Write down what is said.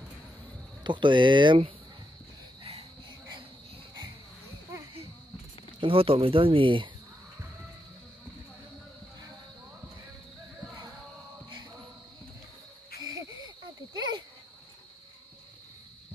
Thawk tawh em? Kan haw tawh mai dawn mi?